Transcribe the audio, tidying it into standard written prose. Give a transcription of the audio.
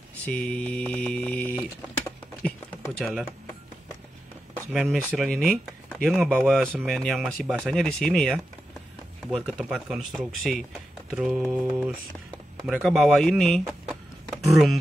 Si kok jalan. Semen Michelin ini dia ngebawa semen yang masih basahnya di sini ya, buat ke tempat konstruksi. Terus mereka bawa ini drum.